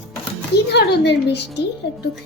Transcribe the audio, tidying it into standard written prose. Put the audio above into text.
কি ধরনের মিষ্টি একটু?